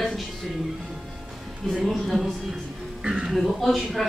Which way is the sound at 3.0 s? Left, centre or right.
Centre.